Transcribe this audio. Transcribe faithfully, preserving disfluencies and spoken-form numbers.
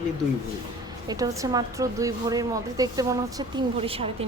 দুই ভরি। এটা হচ্ছে মাত্র দুই ভরির মধ্যে, দেখতে মনে হচ্ছে তিন ভরি সাড়ে তিন।